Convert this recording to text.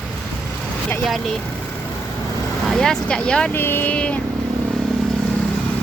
Cha Yoli. Ayan, si Cha Yoli.